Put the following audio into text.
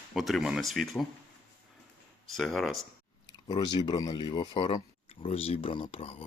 Отримане світло. Все гаразд. Розібрана ліва фара, розібрана права.